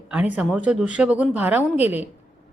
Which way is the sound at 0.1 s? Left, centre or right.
Centre.